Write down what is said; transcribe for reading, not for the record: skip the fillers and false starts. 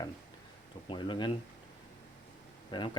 กัน ถูกหวยรวยเงิน ไปนำกั